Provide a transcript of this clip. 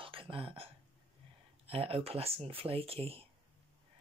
Look at that. Opalescent flaky.